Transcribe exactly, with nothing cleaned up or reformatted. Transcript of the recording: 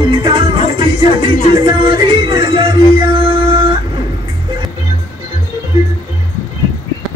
पीछे पीछे सारी नजरिया।